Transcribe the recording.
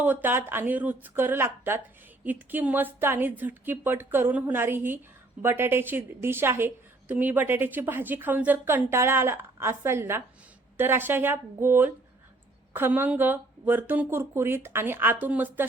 होतात आणि रुचकर लागतात. इतकी मस्त आणि झटकीपट करून होणारी ही बटाट्याची डिश आहे. तुम्ही बटाट्याची भाजी खाऊन जर कंटाळा आला असेल ना, तर अशा ह्या गोल खमंग, वरतून कुरकुरीत आणि आतून मस्त.